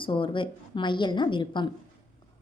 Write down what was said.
சோர்வு, மையல்னா விருப்பம்.